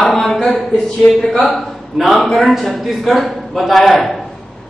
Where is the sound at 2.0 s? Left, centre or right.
Centre.